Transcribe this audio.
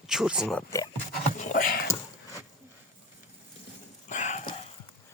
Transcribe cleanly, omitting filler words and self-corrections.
Чорт зна де. Ой.